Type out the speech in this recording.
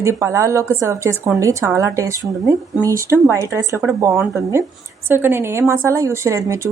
ఇది పలావ్లోకి సర్వ్ చేసుకోండి, చాలా టేస్ట్ ఉంటుంది. మీ ఇష్టం, వైట్ రైస్లో కూడా బాగుంటుంది. సో ఇక్కడ నేను ఏ మసాలా యూజ్ చేయలేదు, మీరు.